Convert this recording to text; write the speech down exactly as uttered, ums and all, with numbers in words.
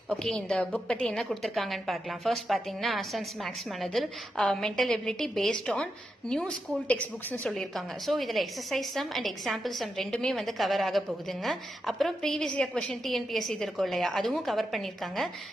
Okay, இந்த book பற்றி என்ன கொடுத்துருக்காங்கன்னு பார்க்கலாம். ஃபர்ஸ்ட் பார்த்தீங்கன்னா ஆசன்ஸ் மேக்ஸ் மனதில் mental ability based on new school text புக்ஸ்னு சொல்லியிருக்காங்க. ஸோ இதில் exercise sum and example sum ரெண்டுமே வந்து கவர் ஆக போகுதுங்க. அப்புறம் previous year question TNPSC இது இருக்கும் இல்லையா, அதுவும் கவர் பண்ணியிருக்காங்க.